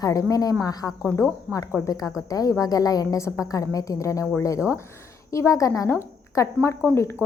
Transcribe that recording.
ಕಡಿಮೆನೇ ಹಾಕ್ಕೊಂಡು ಮಾಡ್ಕೊಳ್ಬೇಕಾಗುತ್ತೆ. ಇವಾಗೆಲ್ಲ ಎಣ್ಣೆ ಸ್ವಲ್ಪ ಕಡಿಮೆ ತಿಂದ್ರೇ ಒಳ್ಳೆಯದು. ಇವಾಗ ನಾನು ಕಟ್ ಮಾಡ್ಕೊಂಡು.